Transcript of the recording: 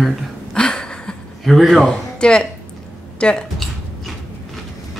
Here we go. Do it. Do it.